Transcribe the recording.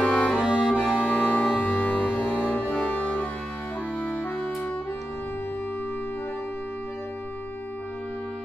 (no speech)